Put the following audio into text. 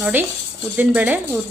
ನೋಡಿ, ಉದ್ದಿನಬೇಳೆ.